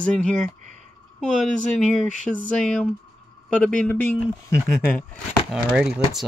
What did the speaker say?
Is in here? What is in here? Shazam! Bada bing bing. Alrighty, let's